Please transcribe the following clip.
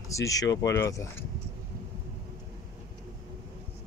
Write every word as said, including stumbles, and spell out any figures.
Птичьего полета.